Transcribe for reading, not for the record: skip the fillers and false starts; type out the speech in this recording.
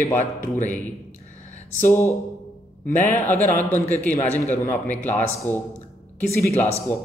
बात ट्रू रहेगी। सो मैं अगर आंख बंद करके इमेजिन करूँ ना अपने क्लास को, किसी भी क्लास को।